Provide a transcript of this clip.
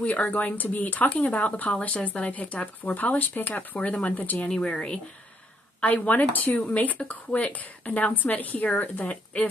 We are going to be talking about the polishes that I picked up for Polish Pickup for the month of January. I wanted to make a quick announcement here that